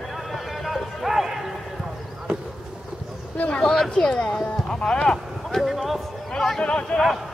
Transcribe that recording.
能包起来了。